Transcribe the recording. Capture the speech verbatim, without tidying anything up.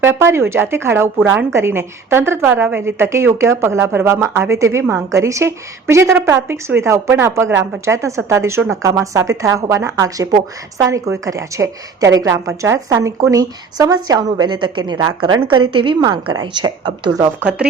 વેપારીઓ જાતે ખાડાઓ પુરાણ કરીને તંત્ર દ્વારા વહેલી તકે યોગ્ય પગલાં ભરવામાં આવે તેવી માંગ કરી છે. બીજી તરફ પ્રાથમિક સુવિધાઓ પણ આપવા ગ્રામ પંચાયતના સત્તાધીશો નકામા સાબિત થયા હોવાના આક્ષેપો સ્થાનિકોએ કર્યા છે. ત્યારે ગ્રામ પંચાયત સ્થાનિકોની સમસ્યાઓનું વહેલી તકે નિરાકરણ કરે તેવી માંગ કરાઈ છે. અબ્દુલ રઉફ ખત્રી.